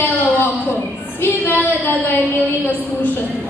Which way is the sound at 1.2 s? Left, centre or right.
Left.